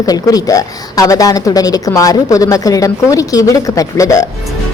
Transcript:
குறித்து அவதானத்துடன் இருக்குமாறு பொதுமக்களிடம் கோரிக்கை விடுக்கப்பட்டுள்ளது.